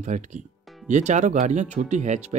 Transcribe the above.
Comfort की। ये चारों गाड़ियां छोटी हैचबैक।